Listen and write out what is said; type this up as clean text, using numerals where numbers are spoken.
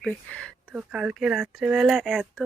তো কালকে রাত্রেবেলা এত।